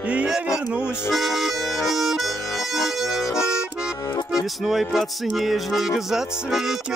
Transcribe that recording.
И я вернусь. Весной подснежник зацветет.